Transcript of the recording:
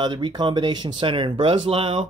The Recombination Center in Breslau.